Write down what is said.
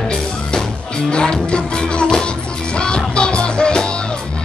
I can feel the woods on top of a hill.